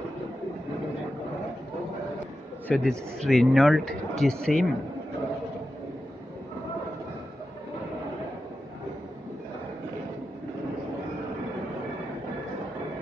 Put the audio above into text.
So this is Renault Sim.